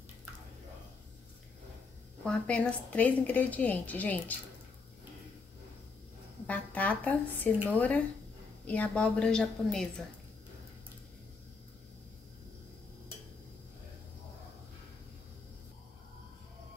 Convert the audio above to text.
Com apenas 3 ingredientes, gente. Batata, cenoura e abóbora japonesa.